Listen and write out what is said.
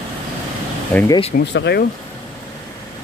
Ayun guys, kumusta kayo?